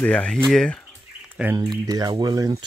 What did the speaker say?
They are here and they are willing.